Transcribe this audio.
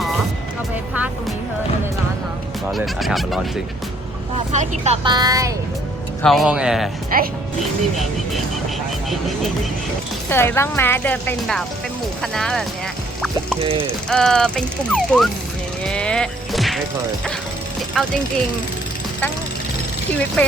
เราไปพลาดตรงนี้เธอเธอเลยร้อนเหรอ ร้อนเลยอากาศมันร้อนจริง ภารกิจต่อไป เข้าห้องแอร์ เอ้ยเคยบ้างไหมเดินเป็นแบบเป็นหมู่คณะแบบเนี้ย โอเค เออเป็นกลุ่มๆอย่างเงี้ย ไม่เคย เอาจริงๆ ตั้งชีวิตไป